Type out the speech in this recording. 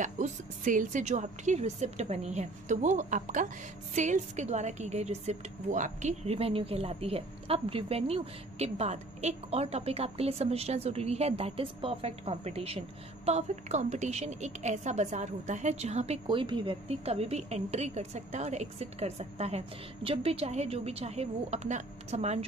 उस सेल से जो आपकी रिसिप्ट बनी है, तो वो आपका सेल्स के द्वारा की गई रिसिप्ट वो आपकी रिवेन्यू कहलाती है। अब रिवेन्यू के बाद एक और टॉपिक आपके लिए समझना ज़रूरी है, that is perfect competition. Perfect competition एक ऐसा बाजार होता है जहाँ पे कोई भी व्यक्ति कभी भी एंट्री कर सकता है और एग्जिट कर सकता है, जब भी चाहे जो भी चाहे वो अपना सामान।